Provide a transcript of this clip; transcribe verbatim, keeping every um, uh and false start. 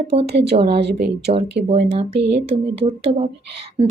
পথে ঝড় আসবেই, ঝড়কে ভয় না পেয়ে তুমি ধূর্তভাবে।